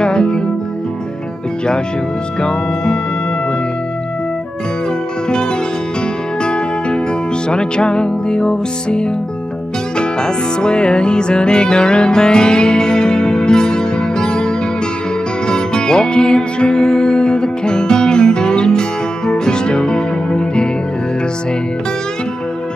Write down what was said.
Striking, but Joshua's gone away. Sonny Child, the overseer, I swear he's an ignorant man. Walking through the cane fields, pistol in his hand.